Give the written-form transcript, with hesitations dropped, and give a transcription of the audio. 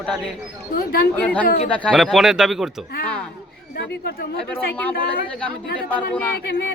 ওটা দে। খুব ধমকি দিত। ধমকি দেখায়। মানে পণের দাবি করতো। হ্যাঁ, দাবি করতো। এবার ওর মা বলেছে যে আমি দিতে পারবো না। মেয়েকে।